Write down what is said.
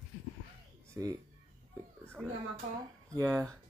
See. You got my phone? Yeah.